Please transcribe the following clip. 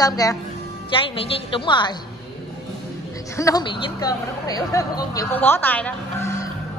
Cơm kìa. Chay miệng chay đúng rồi. Nó miệng dính cơm mà nó không hiểu, con chịu con bó tay đó.